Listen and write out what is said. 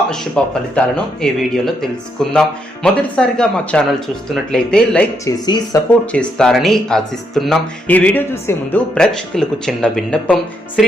అశుభ ఫలితాలను ఈ వీడియోలో తెలుసుకుందాం. మొదటిసారిగా మా ఛానల్ చూస్తున్నట్లయితే లైక్ చేసి సపోర్ట్ చేస్తారని ఆశిస్తున్నాం. ఈ వీడియో చూసే ముందు ప్రేక్షకులకు చిన్న విన్నపం. శ్రీ